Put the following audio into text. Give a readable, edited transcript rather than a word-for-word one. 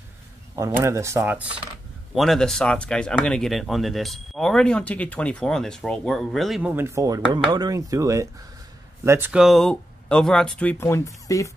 On one of the SOTs. One of the SOTs, guys. I'm going to get it onto this. Already on ticket 24 on this roll. We're really moving forward. We're motoring through it. Let's go. Over odds 3.50.